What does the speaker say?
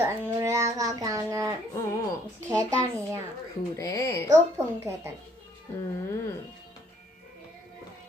안 올라가게 하는 어, 계단이야. 그래. 높은 계단. 음.